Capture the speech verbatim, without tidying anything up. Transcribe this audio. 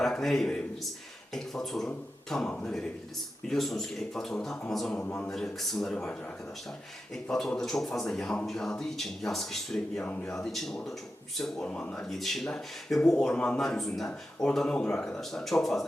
Nereyi verebiliriz? Ekvatorun tamamını verebiliriz. Biliyorsunuz ki ekvatorda Amazon ormanları kısımları vardır arkadaşlar. Ekvatorda çok fazla yağmur yağdığı için, yaz kış sürekli yağmur yağdığı için orada çok yüksek ormanlar yetişirler. Ve bu ormanlar yüzünden orada ne olur arkadaşlar? Çok fazla